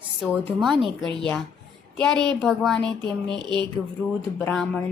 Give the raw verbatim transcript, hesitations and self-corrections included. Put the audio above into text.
શોધમાં નીકળ્યા. ત્યારે ભગવાને તેમને એક વૃદ્ધ બ્રાહ્મણ.